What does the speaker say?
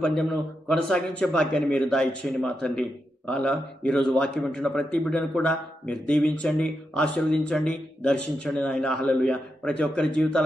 పందెంను కొనసాగించే భాగ్యాన్ని మీరు దయచేయండి మా తండ్రి. అలా ఈరోజు వాక్యం వింటున్న ప్రతి బిడ్డను కూడా మీరు దీవించండి, ఆశీర్వదించండి, దర్శించండి నాయన. హల్లెలూయా. ప్రతి ఒక్కరి జీవితాల.